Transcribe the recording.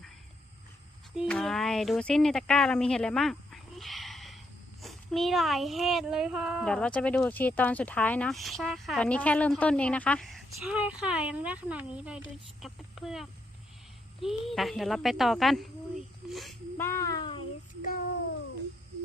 ดี ไปดูซิในตะกร้าเรามีเห็ดอะไรบ้าง มีหลายเห็ดเลยค่ะ เดี๋ยวเราจะไปดูอีกทีตอนสุดท้ายเนาะ ใช่ค่ะ ตอนนี้แค่เริ่มต้นเองนะคะ ใช่ค่ะ ยังได้ขนาดนี้เลยดูสิกับเพื่อนๆนี่ ไปเดี๋ยวเราไปต่อกัน Bye let's go.